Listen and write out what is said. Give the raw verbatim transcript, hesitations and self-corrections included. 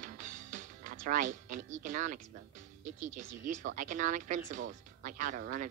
That's right, an economics book. It teaches you useful economic principles, like how to run a